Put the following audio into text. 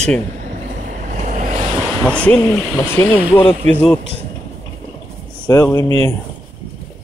Машины в город везут целыми.